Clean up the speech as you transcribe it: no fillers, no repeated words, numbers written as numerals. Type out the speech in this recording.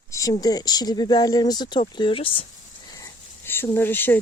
Şimdi şili biberlerimizi topluyoruz. Şunları şöyle.